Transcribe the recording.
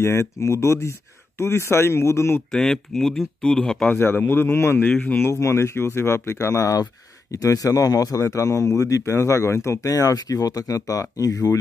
Mudou de tudo isso aí, muda no tempo, muda em tudo, rapaziada. Muda no manejo, no novo manejo que você vai aplicar na ave. Então isso é normal se ela entrar numa muda de penas agora. Então tem aves que voltam a cantar em julho.